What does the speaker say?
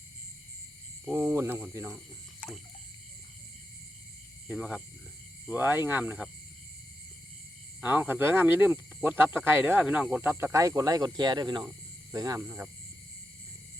ปูนทั้งคนพี่น้อง พูน เห็นไหมครับ สวยงามนะครับ เอาขันสวยงามอย่าลืมกด subscribe เด้อพี่น้องกด subscribe กดไลค์กดแชร์เด้อพี่น้องสวยงามนะครับ